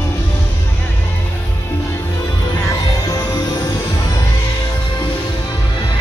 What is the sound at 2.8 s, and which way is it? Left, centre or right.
Music, left.